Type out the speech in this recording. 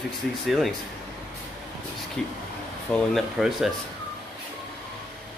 Fix these ceilings. Just keep following that process.